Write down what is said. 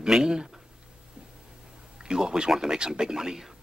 Mean? You always wanted to make some big money.